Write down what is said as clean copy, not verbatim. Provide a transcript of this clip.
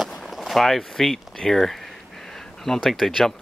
5 feet here. I don't think they jump.